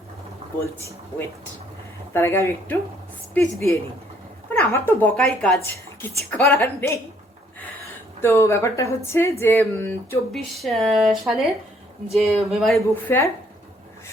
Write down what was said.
বলছি, ওয়েট, তার আগে আমি একটু স্পিচ দিয়ে নিই। মানে আমার তো বকাই কাজ, কিছু করার নেই। তো ব্যাপারটা হচ্ছে যে 24 সালের যে মেমারি বুক ফেয়ার।